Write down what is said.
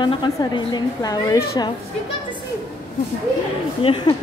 Meron akong sariling flower shop. You got to see. Yeah.